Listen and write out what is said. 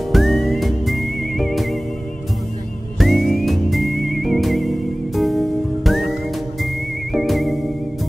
(no speech)